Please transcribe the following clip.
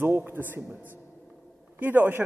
Sog des Himmels. Jeder euch.